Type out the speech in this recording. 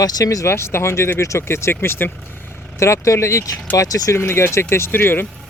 Bahçemiz var. Daha önce de birçok kez çekmiştim. Traktörle ilk bahçe sürümünü gerçekleştiriyorum.